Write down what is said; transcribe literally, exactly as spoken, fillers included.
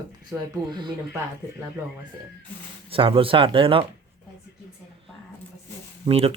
สวยปรุงคันมีน้ำปลาเถอะรับรองว่าแซ่บ สามรสชาติได้เนาะ ไปสิกินใส่น้ำปลามันบ่แซ่บ มีรส